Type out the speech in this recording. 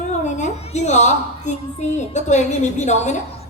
เลยนะ จริงเหรอ จริงสิ แล้วตัวเองนี่มีพี่น้องไหมเนี่ย